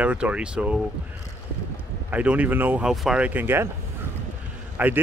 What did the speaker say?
Territory, so I don't even know how far I can get. I did.